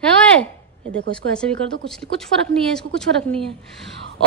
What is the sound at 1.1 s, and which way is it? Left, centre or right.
A woman's voice, centre.